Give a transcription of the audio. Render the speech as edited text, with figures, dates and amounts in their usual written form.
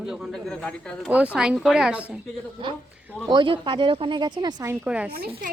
ও sign করে আসছে, ওই যে কাজের ওখানে গেছে না, সাইন করে আসছে।